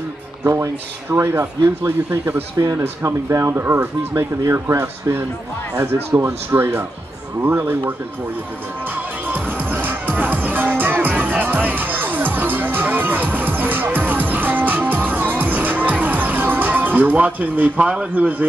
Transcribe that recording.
Going straight up. Usually you think of a spin as coming down to earth. He's making the aircraft spin as it's going straight up. Really working for you today. You're watching the pilot who is the